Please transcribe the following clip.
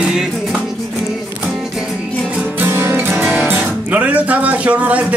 乗れるタワー表のライブで。